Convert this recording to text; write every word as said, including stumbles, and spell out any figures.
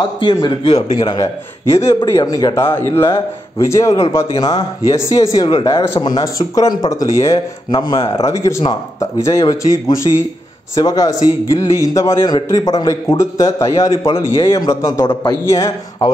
சாத்தியம் இருக்குது அப்படிங்கிறாங்க. எது எப்படி அப்படின்னு கேட்டால், இல்லை விஜய் அவர்கள் பார்த்தீங்கன்னா எஸ்ஏசி அவர்கள் டைரக்ஷன் பண்ண சுக்ரன் படத்துலேயே நம்ம ரவிகிருஷ்ணா விஜயை வச்சு குஷி, சிவகாசி, கில்லி இந்த மாதிரியான வெற்றி படங்களை கொடுத்த தயாரிப்பாளர் ஏஎம் ரத்னத்தோட பையன் அவர்.